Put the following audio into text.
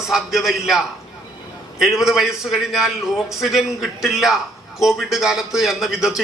സാധ്യതയില്ല. 70 വയസ്സ് കഴിഞ്ഞാൽ ഓക്സിജൻ കിട്ടില്ല കോവിഡ് കാലത്ത് എന്ന വിധത്തിൽ.